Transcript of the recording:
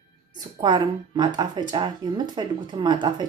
ስኳርም ማጣፈጫ የምትፈልጉትን ማጣፈጫ።